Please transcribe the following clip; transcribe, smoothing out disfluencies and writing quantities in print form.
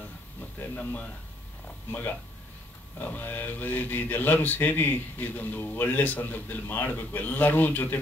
ಮತ್ತು ನಮ್ಮ ಮಗ, ಇದೆಲ್ಲರೂ ಸೇರಿ ಇದೊಂದು ಒಳ್ಳೆಯ ಸಂದರ್ಭದಲ್ಲಿ ಮಾಡಬೇಕು, ಎಲ್ಲರೂ ಜೊತೆ.